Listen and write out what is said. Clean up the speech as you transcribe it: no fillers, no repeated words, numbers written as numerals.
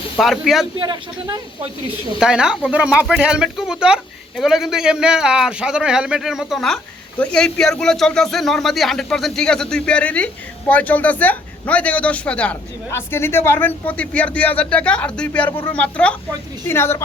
Per pair. দুই pair একসাথে নেয় 3500। তাই না বন্ধুরা? মাপেট হেলমেট কবুতর, এগুলো কিন্তু এমনি আর সাধারণ হেলমেটের মতো না। তো এই পেয়ারগুলো চলতেছে নর্মাদি 100% ঠিক আছে, দুই পেয়ারেরই বয় চলতেছে 9 থেকে 10 ফেদার। আজকে নিতে পারবেন প্রতি পেয়ার 2000 টাকা, আর দুই পেয়ার পড়বে মাত্র 3500। 3000।